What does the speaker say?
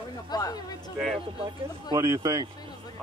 What do you think?